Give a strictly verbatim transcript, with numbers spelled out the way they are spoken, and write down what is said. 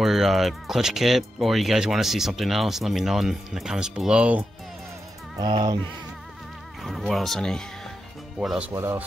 uh, clutch kit, or you guys wanna see something else, let me know in the comments below. Um, what else, any? What else? What else?